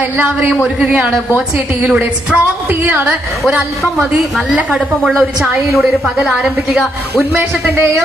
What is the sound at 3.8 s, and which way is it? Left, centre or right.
A woman's voice, centre.